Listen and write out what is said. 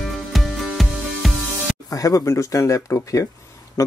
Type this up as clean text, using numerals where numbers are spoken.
I have a Windows 10 laptop here. Now